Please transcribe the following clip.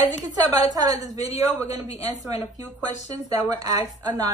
As you can tell by the title of this video, we're going to be answering a few questions that were asked anonymously.